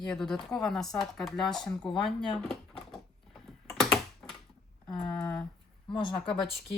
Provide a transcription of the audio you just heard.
Є додаткова насадка для шинкування. Можна кабачки.